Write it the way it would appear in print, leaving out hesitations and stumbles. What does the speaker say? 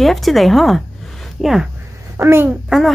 Today, huh? Yeah. I mean, I know.